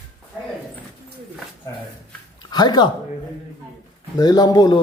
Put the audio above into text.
हाय का? लय लांब बोलव.